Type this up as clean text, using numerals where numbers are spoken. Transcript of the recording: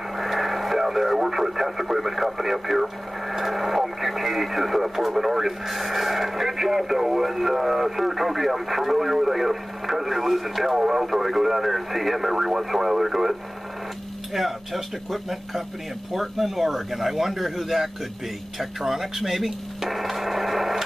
Down there. I work for a test equipment company up here. Home QTH is Portland, Oregon. Good job, though. And Saratoga, I'm familiar with. I got a cousin who lives in Palo Alto. I go down there and see him every once in a while. There, go ahead. Yeah, test equipment company in Portland, Oregon. I wonder who that could be. Tektronix, maybe?